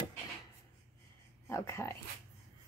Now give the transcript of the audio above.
Okay.